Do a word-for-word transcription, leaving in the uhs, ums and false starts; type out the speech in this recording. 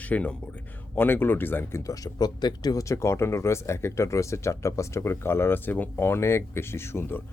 সেই নম্বরে। অনেকগুলো ডিজাইন কিন্তু আসে, প্রত্যেকটি হচ্ছে কটনের ড্রেস, এক একটা ড্রেসের চারটা পাঁচটা করে কালার আছে এবং অনেক বেশি সুন্দর।